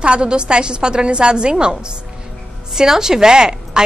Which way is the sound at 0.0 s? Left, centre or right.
Right.